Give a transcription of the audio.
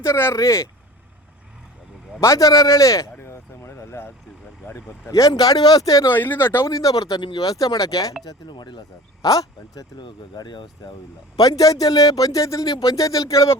ಯಾರ್ರೀ? ಬಾಯ್ತಾರ ಯಾರು ಹೇಳಿ? ಗಾಡಿ ವ್ಯವಸ್ಥೆ ಮಾಡಿದ್ರೆ ಅಲ್ಲೇ ಆಗ್ತೀವಿ ಸರ್, ಗಾಡಿ ಬರ್ತಾ. ಏನು ಗಾಡಿ ವ್ಯವಸ್ಥೆ ಏನು ಇಲ್ಲಿಂದ ಟೌನಿಂದ ಬರ್ತಾ ನಿಮ್ಗೆ ವ್ಯವಸ್ಥೆ ಮಾಡೋಕ್ಕೆ? ಪಂಚಾಯತಿಲೂ ಮಾಡಿಲ್ಲ ಸರ್. ಹಾ? ಪಂಚಾಯತಿಲೂ ಗಾಡಿ ವ್ಯವಸ್ಥೆ ಯಾವೂ ಇಲ್ಲ. ಪಂಚಾಯತಿಯಲ್ಲಿ ನೀವು ಪಂಚಾಯತಿಯಲ್ಲಿ ಕೇಳಬೇಕು.